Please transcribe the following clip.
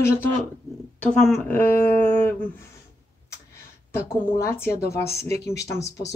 Że to Wam ta kumulacja do Was w jakimś tam sposób.